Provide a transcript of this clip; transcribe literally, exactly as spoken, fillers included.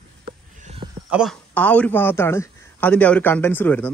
അപ്പോൾ ആ ഒരു ഭാഗത്താണ് അതിൻ്റെ ആ ഒരു കണ്ടൻസർ വരുന്നത്.